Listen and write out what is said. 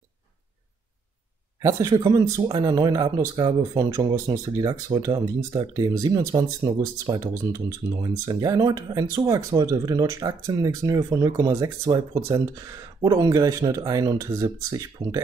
Herzlich willkommen zu einer neuen Abendausgabe von John Gosden's Daily DAX heute am Dienstag, dem 27. August 2019. Ja, erneut ein Zuwachs heute für den deutschen Aktienindex in Höhe von 0,62% oder umgerechnet 71 Punkte.